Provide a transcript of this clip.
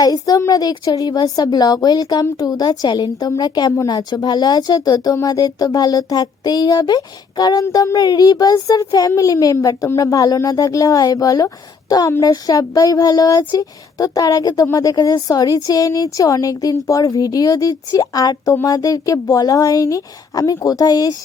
Guys, তোমরা দেখছো রিবাসা blog. Welcome to the channel. তোমরা কেমন আছো? ভালো আছো তো? তোমাদের তো ভালো থাকতেই হবে, কারণ তোমরা রিবাসার ফ্যামিলি মেম্বার। তোমরা ভালো না থাকলে হয় বলো তো? আমরা সবাই ভালো আছি। তো তার আগে তোমাদের কাছে সরি চেয়ে নিচ্ছি, অনেক দিন পর ভিডিও দিচ্ছি আর তোমাদেরকে বলা হয়নি আমি কোথায়।